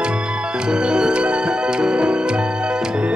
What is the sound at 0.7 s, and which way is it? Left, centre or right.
Music, right.